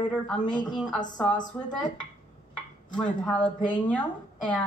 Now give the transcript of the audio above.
I'm making a sauce with it, with jalapeno and